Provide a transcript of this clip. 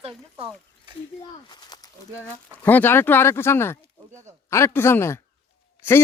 হ্যাঁ, আরেকটু, আরেকটু সামনে, আরেকটু সামনে। সেই।